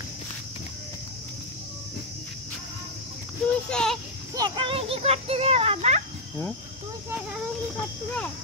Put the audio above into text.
তুই সেখানে কি করতে রে বাবা? তুই সেখানে কি করতে রে?